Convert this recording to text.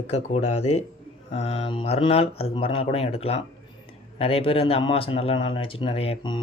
எடுக்கக்கூடாது. மறுநாள், அதுக்கு மறுநாள் கூட எடுக்கலாம். நிறைய பேர் வந்து அமாவாசை நல்ல நாள் நினச்சிட்டு நிறைய.